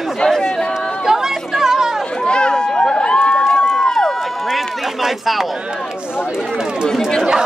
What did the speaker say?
Callista! I grant thee my towel.